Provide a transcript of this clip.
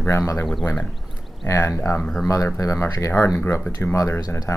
Grandmother with women. And her mother, played by Marcia Gay Harden, grew up with two mothers in a time.